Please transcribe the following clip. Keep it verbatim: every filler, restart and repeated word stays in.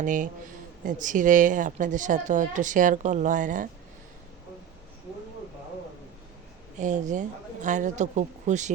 মানে ছিঁড়ে আপনাদের সাথেও একটু শেয়ার করলো আয়রা। এই যে আয়রা তো খুব খুশি।